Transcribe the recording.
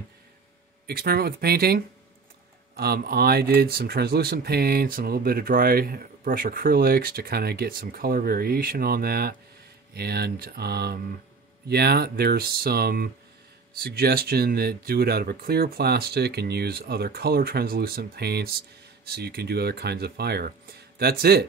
Experiment with the painting. I did some translucent paints and a little bit of dry brush acrylics to kind of get some color variation on that. And yeah, there's some suggestion that do it out of a clear plastic and use other color translucent paints so you can do other kinds of fire. That's it.